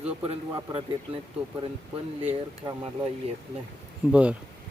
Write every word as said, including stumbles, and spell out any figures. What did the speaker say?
जोपर्यंत वापरात येत नाही तोपर्यंत पण लेअर कामाला येत नाही. बर.